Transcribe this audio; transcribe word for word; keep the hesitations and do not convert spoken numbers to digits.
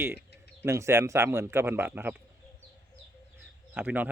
หนึ่งแสนสามหมื่นเก้าพันบาทนะครับ หากพี่น้อง